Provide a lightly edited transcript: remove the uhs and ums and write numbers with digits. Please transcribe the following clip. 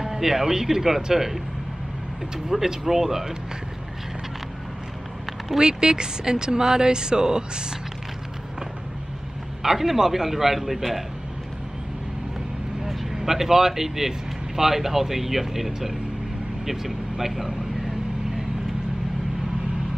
Yeah, well, you could have got it too. It's raw though. Weet-Bix and tomato sauce. I reckon it might be underratedly bad. But if I eat this, if I eat the whole thing, you have to eat it too. You have to make another one. Yeah, okay.